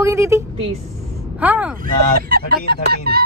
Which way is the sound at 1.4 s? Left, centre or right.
Centre.